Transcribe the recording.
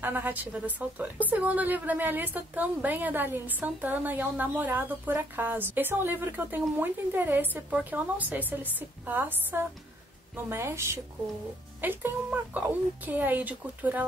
A narrativa dessa autora. O segundo livro da minha lista também é da Aline Santana e é O Namorado por Acaso. Esse é um livro que eu tenho muito interesse porque eu não sei se ele se passa no México. Ele tem um quê aí de cultura